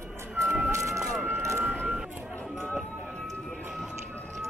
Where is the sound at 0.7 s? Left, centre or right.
Right.